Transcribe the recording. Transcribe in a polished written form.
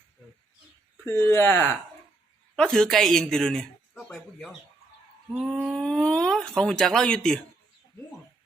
เพื่อ ลาวถือไก่เองติเดี๋ยวนี้ ลาวไปผู้เดียว โอ้ เขาฮู้จักลาวอยู่ติ โอ้